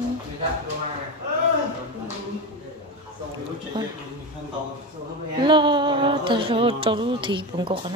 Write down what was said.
Loj tag zog rau lub thiv puv nkaus qhov no.